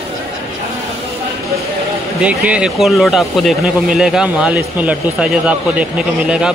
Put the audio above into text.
देखिए एक और लोट आपको देखने को मिलेगा माल, इसमें लड्डू साइजेस आपको देखने को मिलेगा।